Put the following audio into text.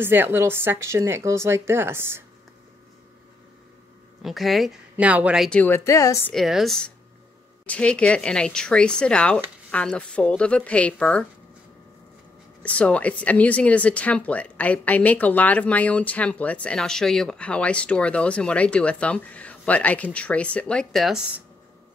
Is that little section that goes like this. Okay, now what I do with this is take it and I trace it out on the fold of a paper. So I'm using it as a template. I make a lot of my own templates, and I'll show you how I store those and what I do with them. But I can trace it like this.